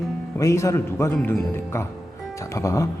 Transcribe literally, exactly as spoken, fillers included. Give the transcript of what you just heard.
그럼 에이사를 누가 점등해야 될까? 자, 봐봐.